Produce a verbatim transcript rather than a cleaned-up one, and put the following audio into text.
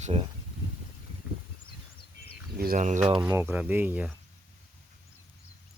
છે. બીજાનું જાવ મોગરા બે ગયા.